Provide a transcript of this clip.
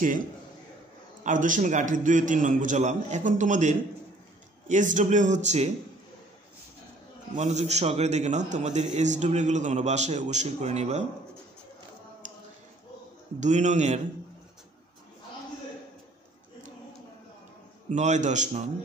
8.8-এর 2 3 নং বুঝালাম। এখন তোমাদের SW হচ্ছে, মনোযোগ সহকারে দেখে নাও, তোমাদের SW গুলো তোমরা বাসায় অবশ্যই করে নেবা। 2 নংয়ের 9 10 নং।